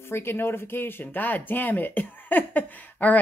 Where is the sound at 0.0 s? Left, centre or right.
Left.